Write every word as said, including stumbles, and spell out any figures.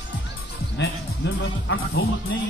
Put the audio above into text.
Met nummer achthonderdnegen.